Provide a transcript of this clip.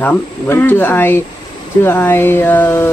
Lắm, vẫn chưa ai.